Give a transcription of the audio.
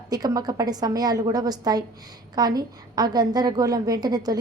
తికమక పడే సమయాలు కూడా వస్తాయి. కానీ ఆ గందరగోళం వెంటనే తొలగి.